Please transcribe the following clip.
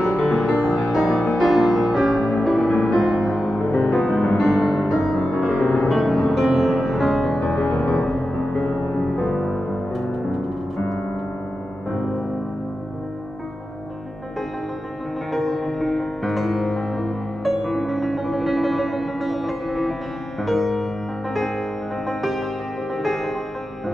(no speech)